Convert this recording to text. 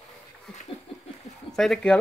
ใส่แต่เกลือ